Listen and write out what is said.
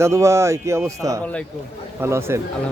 দাদু ভাই, কি অবস্থা? ভালো আছেন?